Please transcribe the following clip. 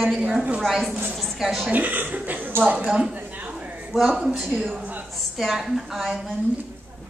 Expanding Your Horizons discussion. Welcome. Welcome to Staten Island.